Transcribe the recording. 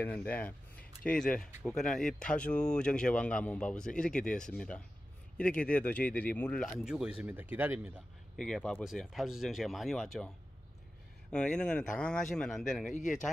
했는데 저희들 부카라나 잎 탈수 정세 완가 한번 봐보세요. 이렇게 되었습니다. 이렇게 되어도 저희들이 물을 안 주고 있습니다. 기다립니다. 여기 봐보세요. 탈수 정세가 많이 왔죠. 이런 거는 당황하시면 안 되는 거예요. 이게.